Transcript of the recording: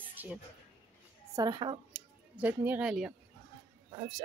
60. الصراحة جاتني غالية، ما عرفتش.